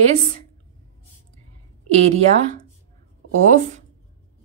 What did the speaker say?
Area of.